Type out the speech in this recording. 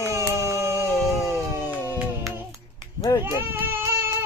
Very good.